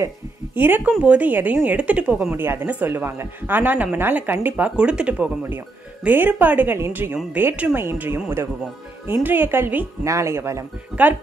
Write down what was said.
இறக்கும் போது எதையும் எடுத்துட்டு போக முடியாதுன்னு சொல்லுவாங்க. ஆனா நம்மளால கண்டிப்பா கொடுத்துட்டு போக முடியும். வேறுபாடுகள் இன்றியும் வேற்றுமை இன்றியும் உதவுவோம். இன்றைய கல்வி நாளைய வளம்.